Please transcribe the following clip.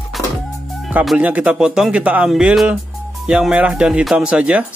Kabelnya kita potong, kita ambil yang merah dan hitam saja.